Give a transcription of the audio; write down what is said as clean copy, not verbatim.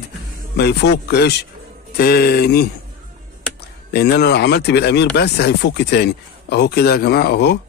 ما يفكش تاني، لأن أنا لو عملت بالامير بس هيفك تاني. اهو كده يا جماعة اهو.